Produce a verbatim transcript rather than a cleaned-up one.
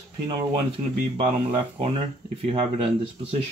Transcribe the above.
Pin number one is gonna be bottom left corner if you have it in this position.